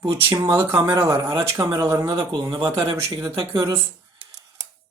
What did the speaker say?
Bu Çin malı kameralar, araç kameralarında da kullanılıyor. Batarya bu şekilde takıyoruz.